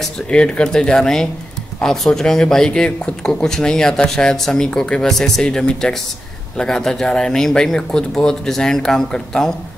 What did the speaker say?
Add करते जा रहे हैं। आप सोच रहे होंगे भाई कि खुद को कुछ नहीं आता शायद समी को, के बस ऐसे ही डमी टेक्स्ट लगाता जा रहा है। नहीं भाई, मैं खुद बहुत डिज़ाइन काम करता हूँ।